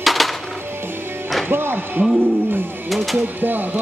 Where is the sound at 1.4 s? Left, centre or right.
Right.